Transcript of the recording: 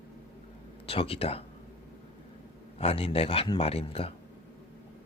적이다. 아니, 내가 한 말인가?